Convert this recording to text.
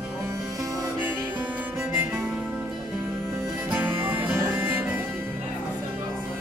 (no speech)